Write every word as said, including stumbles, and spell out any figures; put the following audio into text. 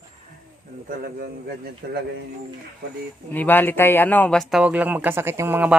Ano talagang ganyan talaga yung pa dito. Di bali tay ano, basta wag lang magkasakit yung mga.